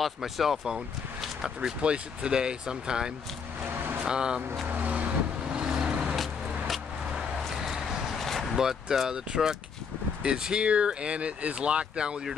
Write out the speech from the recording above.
Lost my cell phone. Have to replace it today sometime. But the truck is here and it is locked down with your.